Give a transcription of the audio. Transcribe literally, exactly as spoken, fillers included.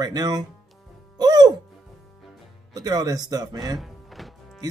Right now. Ooh! Look at all this stuff, man.